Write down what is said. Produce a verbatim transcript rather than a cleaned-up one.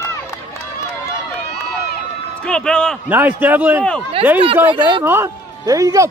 Let's go, Bella. Nice, Devlin. Go. There you go, babe, huh? There you go.